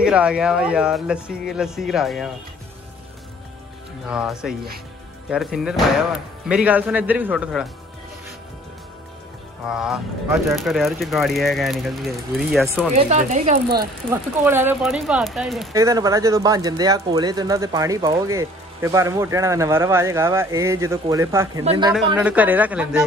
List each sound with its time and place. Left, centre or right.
0.0 s speech: centre
4.1 s speech: centre
9.7 s speech: centre
12.9 s speech: right
14.1 s speech: centre